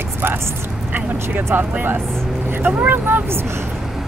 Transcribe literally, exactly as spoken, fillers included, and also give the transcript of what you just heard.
Bus when she gets off the bus. Aurora loves me.